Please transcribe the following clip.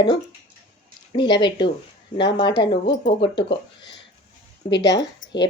నిలబెట్టు. నా మాట నువ్వు పోగొట్టుకో బిడ్డ.